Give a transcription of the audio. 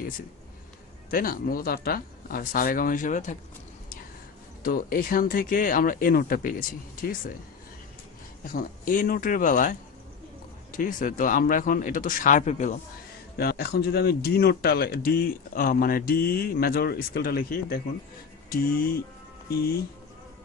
গেছি, তাই না? মূলত আটটা আর সারেগামা হিসেবে থাকে। তো এখান থেকে আমরা এ নোটটা পেয়ে গেছি, ঠিক আছে। এখন এ নোটের বেলায়, ঠিক আছে, তো আমরা এখন এটা তো শার্পে পেলাম। এখন যদি আমি ডি নোটটা, ডি মানে ডি মেজর স্কেলটা লিখি, দেখুন ডি ই।